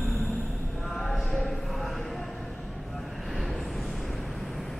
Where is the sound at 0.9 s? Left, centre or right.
Centre.